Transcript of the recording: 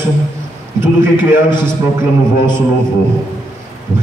E tudo o que criastes proclama o vosso louvor.